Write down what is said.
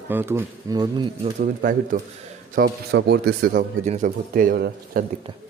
নতুন নতুন নতুন প্রাইভেট তো সব সব পড়তে এসছে সব, ওই জন্য সব ভর্তি হয়ে যাবে চারদিকটা।